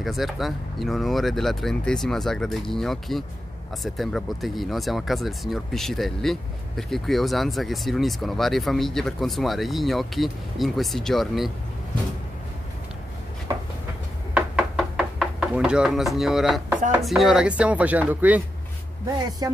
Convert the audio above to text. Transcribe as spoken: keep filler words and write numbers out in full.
Caserta, in onore della trentesima Sagra degli Gnocchi a settembre a Botteghino. Siamo a casa del signor Piscitelli perché qui è usanza che si riuniscono varie famiglie per consumare gli gnocchi in questi giorni. Buongiorno signora. Salve. Signora, che stiamo facendo qui? Beh, stiamo